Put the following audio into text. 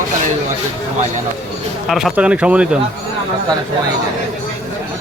আর সপ্তাহখানিক সময় নিতাম। সপ্তাহের সময়।